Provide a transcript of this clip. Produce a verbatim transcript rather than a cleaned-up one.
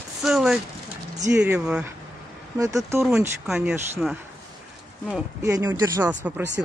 Целое дерево. Ну, это турунч, конечно. Ну, я не удержалась, попросила.